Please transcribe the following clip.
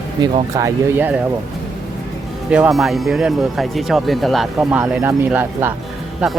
มีของขายเยอะแยะเลยครับผม เรียกว่ามาอิมพีเรียลเวิลด์ใครที่ชอบเดินตลาดก็มาเลยนะ มีหลาก